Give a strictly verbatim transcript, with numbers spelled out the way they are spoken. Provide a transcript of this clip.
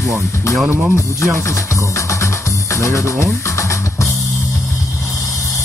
원 면음원 무지향수 스피커. Layered on.